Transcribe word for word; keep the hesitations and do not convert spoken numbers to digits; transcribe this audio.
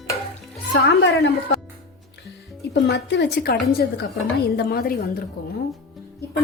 சாம்பாரை நம்ம இப்போ மத்து வச்சு கடைஞ்சதுக்கு அப்புறமா இந்த மாதிரி வந்திருக்கும். இப்போ.